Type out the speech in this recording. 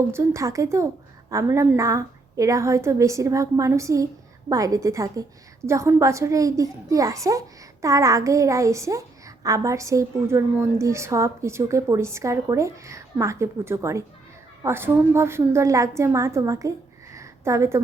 লোকজন থাকে তো? আমি বললাম না, এরা হয়তো বেশিরভাগ মানুষই বাইরেতে থাকে। যখন বছরে এই দিকটি আসে তার আগে এরা এসে আবার সেই পুজোর মন্দির সব কিছুকে পরিষ্কার করে মাকে পুজো করে। অসম্ভব সুন্দর লাগছে মা তোমাকে। তবে।